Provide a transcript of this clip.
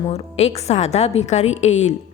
एक साधा भिकारी येईल.